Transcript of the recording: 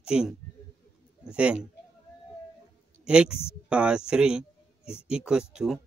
Then x power 3 is equals to.